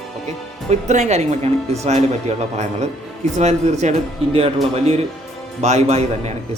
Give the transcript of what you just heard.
Okay, അപ്പോൾ ഇത്രയും കാര്യങ്ങളൊക്കെയാണ് ഇസ്രായേലിനെ പറ്റിയുള്ള പറയാനുള്ളത്. ഇസ്രായേൽ തീർച്ചയായിട്ടും ഇന്ത്യയായിട്ടുള്ള വലിയൊരു ബായ് ബായ് തന്നെയാണ്.